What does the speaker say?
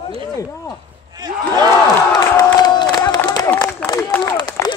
Ja!